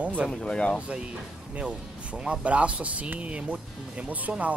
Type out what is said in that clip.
Isso é muito legal. Aí, meu, foi um abraço assim, emocional.